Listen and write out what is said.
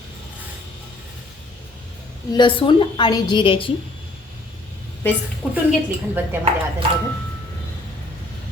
लसूण आणि जिऱ्याची पेस्ट कुटून घेतली खलबत्त्यामध्ये आदरबदर.